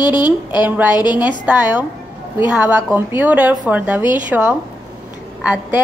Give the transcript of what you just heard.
Reading and writing style. We have a computer for the visual, a